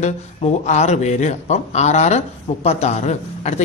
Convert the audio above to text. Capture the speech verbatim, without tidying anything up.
ആറ് പേര്. അപ്പം ആറാറ് മുപ്പത്താറ്. അടുത്ത.